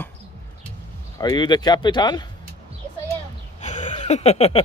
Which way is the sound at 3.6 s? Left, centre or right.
Left.